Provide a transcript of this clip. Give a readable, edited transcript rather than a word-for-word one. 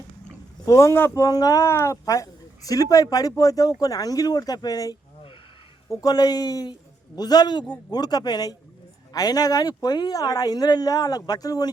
పోంగా పోంగా సిలిపై పడిపోతే కొన్ని అంగిలు కొట్టుకపోయినాయి, ఒకళ్ళ భుజాలు గుడకపోయినాయి. అయినా కానీ పోయి ఆడ ఇంద్రల్లా వాళ్ళకి బట్టలు కొని.